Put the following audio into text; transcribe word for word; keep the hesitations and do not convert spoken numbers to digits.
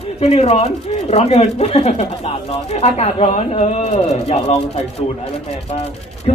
ช่วงนี้ร้อน ร้อนเงิน อากาศร้อน อากาศร้อน เออ อยากลองใส่สูทไอรอนแมนบ้าง คือ